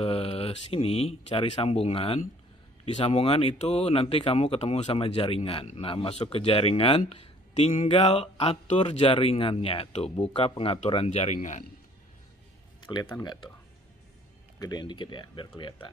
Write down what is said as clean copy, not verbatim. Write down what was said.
Sini cari sambungan. Di sambungan itu nanti kamu ketemu sama jaringan. Nah, masuk ke jaringan, tinggal atur jaringannya. Tuh, buka pengaturan jaringan. Kelihatan nggak tuh? Gedein dikit ya, biar kelihatan.